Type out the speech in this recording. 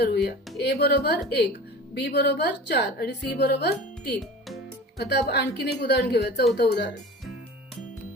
ठरवूया. ए बरोबर 1, बी बरोबर 4 आणि सी बरोबर 3. आता आपण आणखीन एक उदाहरण घेऊया, चौथं उदाहरण.